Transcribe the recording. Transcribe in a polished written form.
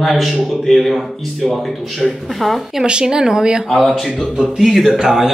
Najviše u hotelima, isti ovakvi tuševi. Aha, je mašina je novija. Ali znači, do tih detalja.